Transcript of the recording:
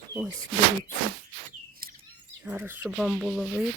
Ось, дивіться. Зараз, щоб вам було видно.